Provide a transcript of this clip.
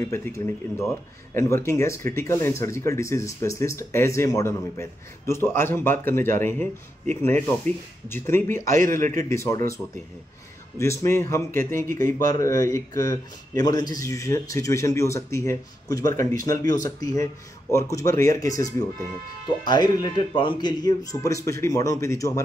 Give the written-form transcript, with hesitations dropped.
Homeopathy Clinic Indore and working as critical and surgical disease specialist as a modern homeopath. दोस्तों, आज हम बात करने जा रहे हैं एक नए टॉपिक, जितने भी आई रिलेटेड डिसऑर्डर्स होते हैं, जिसमें हम कहते हैं कि कई बार एक इमरजेंसी सिचुएशन भी हो सकती है, कुछ बार कंडीशनल भी हो सकती है और कुछ बार रेयर केसेस भी होते हैं। तो आई रिलेटेड प्रॉब्लम के लिए super speciality modern homeopathy जो हमारा